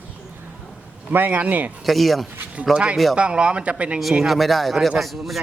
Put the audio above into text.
ไม่งั้นนี่ จะเอียงล้อจะเบี้ยว ใช่ถูกต้องล้อมันจะเป็นอย่างนี้ ศูนย์จะไม่ได้เขาเรียกว่า ใช่ศูนย์ไม่ได้